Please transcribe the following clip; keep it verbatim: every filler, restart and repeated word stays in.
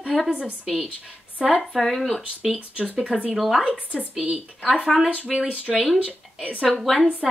Purpose of speech. Seb very much speaks just because he likes to speak. I found this really strange. So when Seb